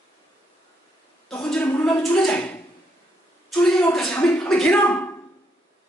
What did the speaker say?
তখন যেন মনে হলো আমি চলে যাই, চলে যাই ওর কাছে। আমি গেলাম।